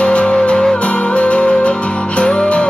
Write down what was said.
(no speech)